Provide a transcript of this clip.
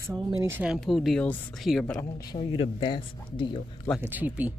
So many shampoo deals here, but I want to show you the best deal, like a cheapie.